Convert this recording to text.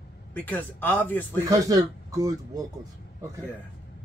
Because obviously... Because they're good workers. Okay. Yeah.